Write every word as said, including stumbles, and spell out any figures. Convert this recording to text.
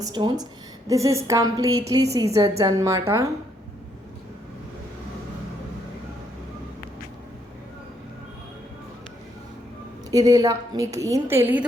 Stones. This is completely C Zs అనమాట. ఇది ఇలా మీకు ఏం తెలీదు.